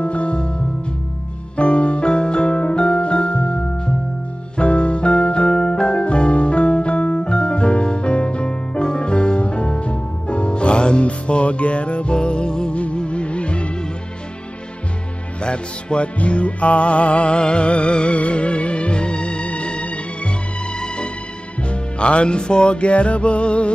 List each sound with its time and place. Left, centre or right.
0.0 s music: left
1.6 s music: left
5.5 s music: left
15.4 s music: left